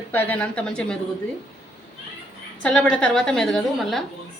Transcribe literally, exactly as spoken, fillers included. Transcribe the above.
పదిహేను అంత మంచిగా మెదుగుద్ది. చల్లబడిన తర్వాత మెదగదు మళ్ళీ.